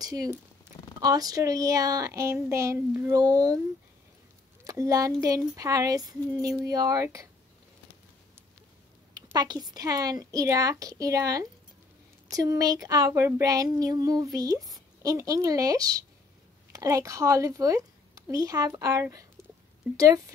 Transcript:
To Australia and then Rome, London, Paris, New York, Pakistan, Iraq, Iran, to make our brand new movies in English like Hollywood. We have our different.